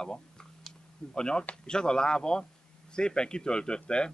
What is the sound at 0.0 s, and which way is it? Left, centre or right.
Speech, centre.